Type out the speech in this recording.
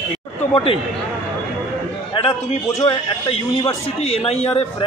তো বটেই। এটা তুমি বোঝো, একটা ইউনিভার্সিটি NIRF।